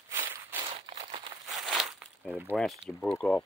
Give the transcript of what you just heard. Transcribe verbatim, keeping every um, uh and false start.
And the branches are broke off.